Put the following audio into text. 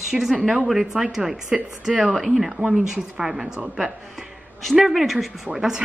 She doesn't know what it's like to like sit still, you know. Well, I mean, she's 5 months old, but she's never been to church before. That's what